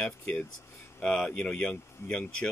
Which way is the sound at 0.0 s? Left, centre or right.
Centre.